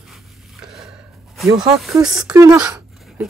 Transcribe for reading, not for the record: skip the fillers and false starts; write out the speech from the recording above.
余白少な。